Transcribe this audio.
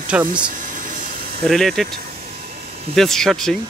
Terms related this shuttering.